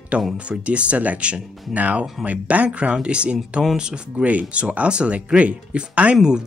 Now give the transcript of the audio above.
tone for this selection. Now, my background is in tones of gray, so I'll select gray. If I move